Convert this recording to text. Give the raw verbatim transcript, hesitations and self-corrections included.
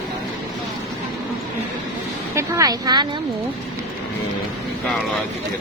เป็นเท่าไหร่คะเนื้อหมู หมูเก้าร้อยสิบเอ็ด